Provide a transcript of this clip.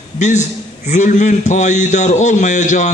Biz zulmün payidar olmayacağını.